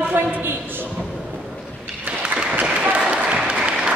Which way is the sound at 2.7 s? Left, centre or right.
Right.